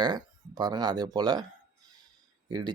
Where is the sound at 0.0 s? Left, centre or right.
Centre.